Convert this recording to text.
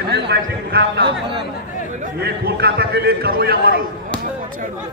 मुकाबला ये कोलकाता के लिए करो या मरो।